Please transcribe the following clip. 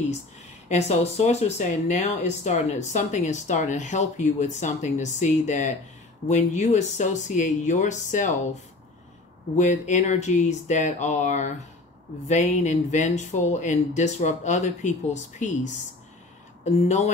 And so Source was saying now it's starting to, something is starting to help you with something to see that when you associate yourself with energies that are vain and vengeful and disrupt other people's peace, knowing